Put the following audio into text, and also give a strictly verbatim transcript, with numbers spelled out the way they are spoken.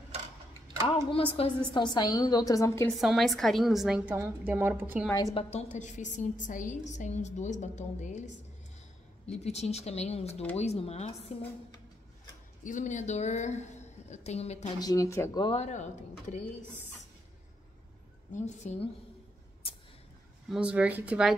Algumas coisas estão saindo, outras não, porque eles são mais carinhos, né? Então demora um pouquinho mais. Batom tá dificinho de sair, saiu uns dois batom deles. Lip tint também, uns dois no máximo. Iluminador, eu tenho metadinha aqui agora, ó, tenho três. Enfim. Vamos ver o que que vai.